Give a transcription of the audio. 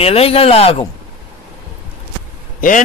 இலைகளாகும்.